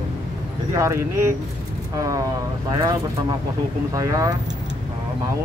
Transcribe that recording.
Jadi hari ini saya bersama kuasa hukum saya mau.